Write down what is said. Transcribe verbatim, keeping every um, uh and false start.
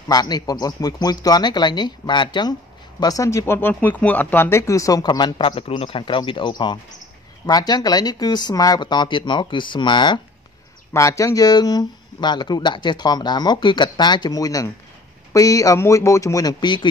បាទនេះបងប្អូនក្មួយក្មួយទាន់ទេកន្លែងនេះបាទអញ្ចឹងបើសិនជាបងប្អូនក្មួយក្មួយអត់ទាន់ទេគឺសូម comment ប្រាប់លោកគ្រូនៅខាងក្រោមវីដេអូផងបាទអញ្ចឹងកន្លែងនេះគឺស្មើបន្តទៀតមកគឺស្មើបាទអញ្ចឹងយើងបាទលោកគ្រូដាក់ចេះធម្មតាមកគឺកតាជាមួយនឹងពីរ មួយបូកជាមួយនឹងពីរគឺ។